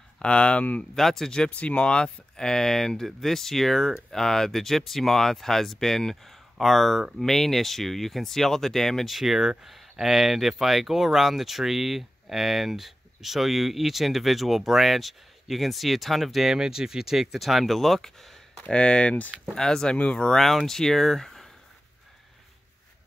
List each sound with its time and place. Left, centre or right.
0.2 s speech: left
0.9 s speech: centre
1.5 s speech: left; by 9.1 s centre
9.1 s speech: centre
18.7 s speech: left
20.3 s speech: centre